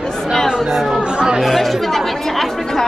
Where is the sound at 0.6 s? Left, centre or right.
Centre.